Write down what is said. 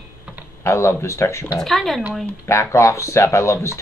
I love this texture pack. It's kind of annoying. Back off, Sep. I love this.